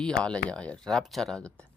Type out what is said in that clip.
ಆಲಯ ರ್ಯಾಪ್ಚರ್ ಆಗುತ್ತೆ.